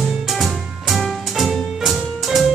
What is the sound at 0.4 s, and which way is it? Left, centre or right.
Music, centre.